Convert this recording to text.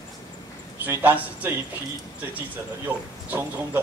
所以当时这一批这记者呢，又匆匆的。